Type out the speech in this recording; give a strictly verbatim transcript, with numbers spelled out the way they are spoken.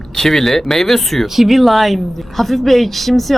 Kivili meyve suyu. Kiwi lime diyor. Hafif bir ekşimsi.